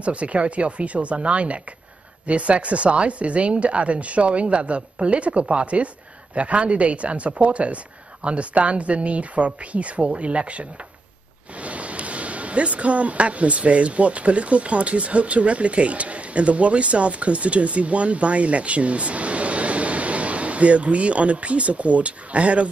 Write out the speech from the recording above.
Of security officials and INEC. This exercise is aimed at ensuring that the political parties, their candidates and supporters understand the need for a peaceful election. This calm atmosphere is what political parties hope to replicate in the Warri South Constituency 1 by-elections. They agree on a peace accord ahead of